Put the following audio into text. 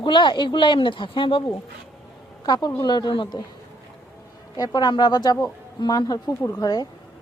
এগুলা এমনি থাক, হ্যাঁ বাবু, কাপড়গুলো ওটার মধ্যে। এরপর আমরা আবার যাব মানহার ফুপুর ঘরে।